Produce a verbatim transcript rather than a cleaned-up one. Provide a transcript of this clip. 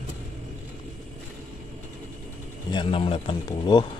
Ya, enam delapan puluh.